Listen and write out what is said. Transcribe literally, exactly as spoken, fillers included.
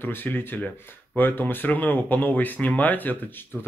Усилителя. Поэтому все равно его по новой снимать, это вот.